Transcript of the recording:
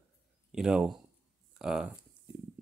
You know,